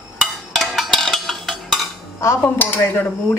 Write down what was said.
ஆப்பம் போடுற இதோட மூடி.